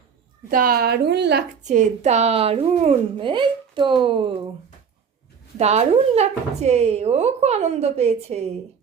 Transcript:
দারুণ লাগছে, দারুণ, এই তো দারুণ লাগছে। ও খুব আনন্দ পেয়েছে।